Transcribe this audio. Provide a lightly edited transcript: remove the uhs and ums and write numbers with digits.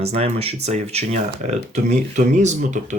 Знаємо, що це є вчення томізму, тобто